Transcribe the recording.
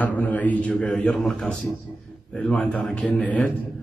Hal cunuga ayay joogay yar markaasi, ilmaha intaanan keenna ahayd.